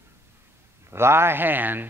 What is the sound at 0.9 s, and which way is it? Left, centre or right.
Speech, right.